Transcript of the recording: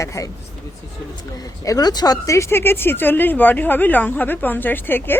দেখাই। এগুলো 36 থেকে 46 বডি হবে, লং হবে 50 থেকে।